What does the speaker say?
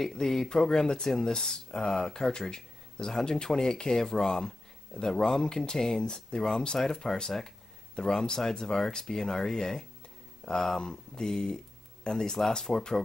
The program that's in this cartridge is 128K of ROM. The ROM contains the ROM side of Parsec, the ROM sides of RXB and REA, and these last four